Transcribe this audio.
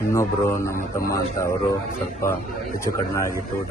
ಇನ್ನೊಬ್ಬರು ನಮ್ಮ ತಮ್ಮ ಅಂತ ಅವರು ಸ್ವಲ್ಪ ಹೆಚ್ಚು ಕಡಿಮೆ ಆಗಿತ್ತು.